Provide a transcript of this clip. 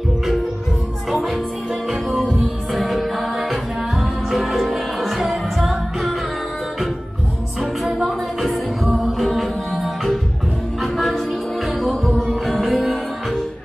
Vzpomeň si na píseň a hrát. Slunce po nebi se kolí a máš rýmu nebo bouři.